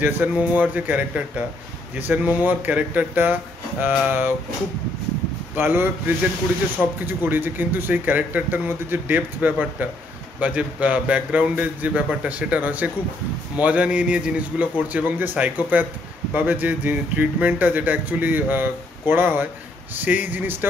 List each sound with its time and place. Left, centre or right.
0.0 s speech: right
5.6 s speech: right